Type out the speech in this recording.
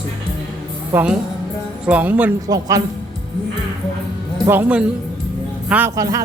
22,000 25,500.